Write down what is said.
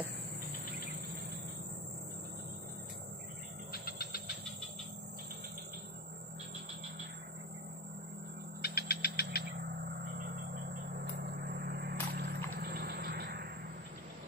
(no speech)